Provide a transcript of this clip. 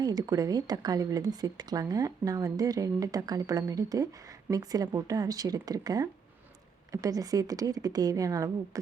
இது கூடவே தக்காளி விழுது சேர்த்துக்கலாங்க. நான் வந்து 2 தக்காளி பழம் எடுத்து மிக்சியில் போட்டு அரைச்சி எடுத்திருக்கேன். இப்போ இதை சேர்த்துட்டு இதுக்கு தேவையான அளவு உப்பு.